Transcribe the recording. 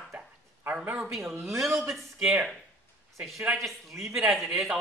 That. I remember being a little bit scared. Say, should I just leave it as it is?